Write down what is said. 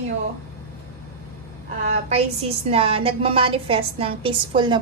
Nyo, Pisces, na nagmamanifest ng peaceful na